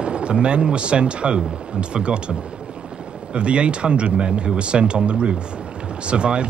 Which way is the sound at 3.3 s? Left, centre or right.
Right.